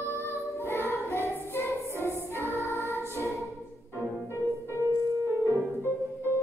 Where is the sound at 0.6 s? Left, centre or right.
Left.